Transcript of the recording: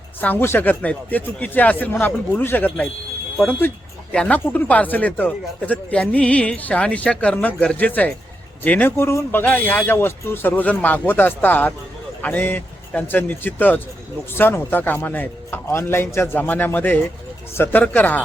सांगू शकत नाहीत, ते चुकीचे असेल म्हणून आपण बोलू शकत नाहीत, परंतु त्यांना कुठून पार्सल येतं त्याचं त्यांनीही शहानिशा करणं गरजेचं आहे. जेणेकरून बघा, ह्या ज्या वस्तू सर्वजण मागवत असतात आणि त्यांचं निश्चितच नुकसान होता कामा नये. ऑनलाईनच्या जमान्यामध्ये सतर्क राहा.